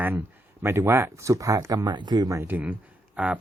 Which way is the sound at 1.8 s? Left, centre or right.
Right.